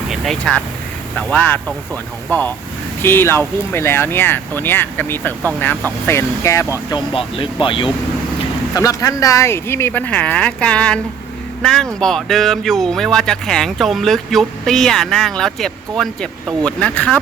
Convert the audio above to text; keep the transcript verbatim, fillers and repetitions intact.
เห็นได้ชัด แต่ว่าตรงส่วนของเบาะที่เราหุ้มไปแล้วเนี่ย ตัวเนี้ยจะมีเสริมฟองน้ำสองเซนแก้เบาะจมเบาะลึกเบาะยุบ สำหรับท่านใดที่มีปัญหาการ นั่งเบาะเดิมอยู่ไม่ว่าจะแข็งจมลึกยุบเตี้ยนั่งแล้วเจ็บก้นเจ็บตูดนะครับ